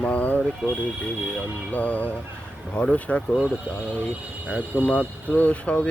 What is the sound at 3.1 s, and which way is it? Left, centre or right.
Speech, centre.